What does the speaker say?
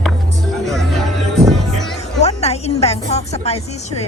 One Night in Bangkok Spicy Shrimp.